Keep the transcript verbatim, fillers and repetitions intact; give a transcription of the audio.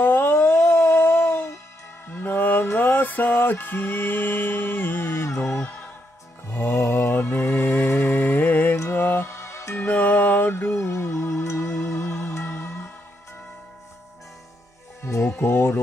長崎の鐘が鳴る。心。